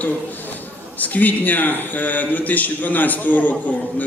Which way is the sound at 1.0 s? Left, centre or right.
Left.